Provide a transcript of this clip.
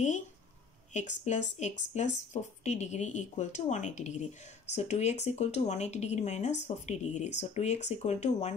X plus x plus 50 degree equal to 180 degree. So 2x equal to 180 degree minus 50 degree. So 2x equal to 1.